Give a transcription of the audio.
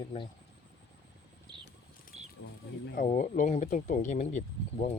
เฮ็ดใหม่ เอาลงให้มันตรงๆ ให้มันบิดบ่วง